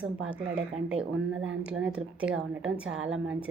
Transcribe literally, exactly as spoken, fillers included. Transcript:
పాకులాడే కంటే ఉన్న దాంట్లోనే తృప్తిగా ఉండటం చాలా మంచిది.